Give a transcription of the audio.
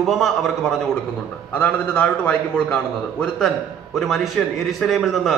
ഉപമ അവർക്ക് പറഞ്ഞു കൊടുക്കുന്നുണ്ട്. അതാണ് ഇതിന്റെ താഴോട്ട് വായിക്കുമ്പോൾ കാണുന്നത്. ഒരു മനുഷ്യൻ യെരൂശലേമിൽ നിന്ന്